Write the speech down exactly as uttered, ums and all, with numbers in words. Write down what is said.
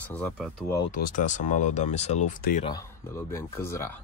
Sam zapeo tu auto, ostavio sam malo da mi se luftira, da dobijem kzra.